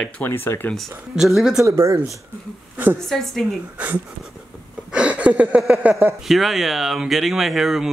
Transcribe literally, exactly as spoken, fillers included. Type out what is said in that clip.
Like twenty seconds. Just leave it till it burns. Start stinging. Here I am, getting my hair removed.